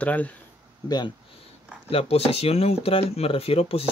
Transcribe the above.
Vean, la posición neutral, me refiero a posición.